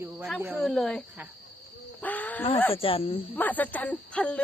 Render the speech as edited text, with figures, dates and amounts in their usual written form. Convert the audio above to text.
อยู่วันเดียว ข้ามคืนเลย ค่ะ มหัศจรรย์ มหัศจรรย์พัน